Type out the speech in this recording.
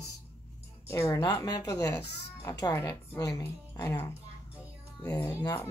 They are not meant for this. I've tried it, believe me. I know. They're not.